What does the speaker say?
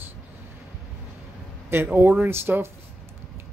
And ordering stuff.